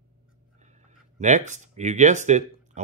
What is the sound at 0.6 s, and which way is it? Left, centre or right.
Speech, right.